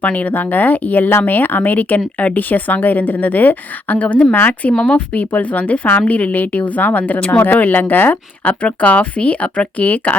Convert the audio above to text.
பண்ணியிருந்தாங்க. எல்லாமே American dishes தாங்க இருந்திருந்தது. அங்கே வந்து maximum of peoples வந்து ஃபேமிலி ரிலேட்டிவ்ஸ் தான் வந்திருந்தாங்க. மட்டும் இல்லைங்க, அப்புறம் காஃபி, அப்புறம் கேக்.